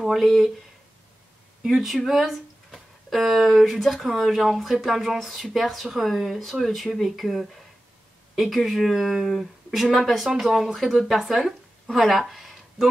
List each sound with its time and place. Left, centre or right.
0.0 s speech: centre
1.6 s speech: centre